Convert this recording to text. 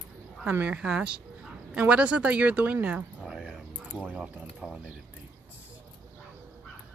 Amir Hash. And what is it that you're doing now? I am pulling off the unpollinated dates.